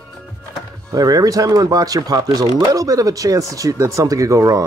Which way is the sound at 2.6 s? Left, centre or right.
Right.